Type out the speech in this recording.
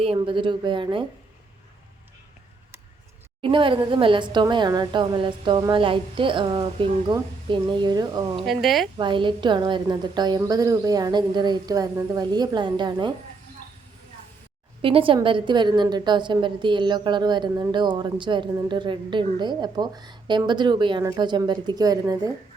80 രൂപയാണ്. പിന്നെ വരുന്നത് മെലസ്തോമയാണ് കേട്ടോ. മെലസ്തോമ ലൈറ്റ് പിങ്കും പിന്നെ ഈ ഒരു വയലറ്റും ആണ് വരുന്നത് കേട്ടോ. 80 രൂപയാണ് ഇതിന്റെ റേറ്റ് വരുന്നത്. വലിയ പ്ലാന്റ് ആണ്. പിന്നെ ചെമ്പരത്തി വരുന്നുണ്ട് കേട്ടോ. ചെമ്പരത്തി യെല്ലോ കളർ വരുന്നുണ്ട്, ഓറഞ്ച് വരുന്നുണ്ട്, റെഡ് ഉണ്ട്. അപ്പോൾ 80 രൂപയാണ് കേട്ടോ ചെമ്പരത്തിക്ക് വരുന്നത്.